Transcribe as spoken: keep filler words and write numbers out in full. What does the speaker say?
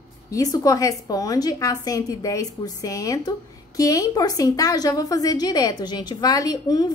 Isso corresponde a cento e dez por cento, que em porcentagem já vou fazer direto, gente, vale um.